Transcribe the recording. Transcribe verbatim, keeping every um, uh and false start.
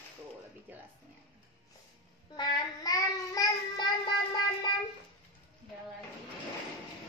Tuh lebih jelasnya. Mama, mama, mama, mama. Ada lagi.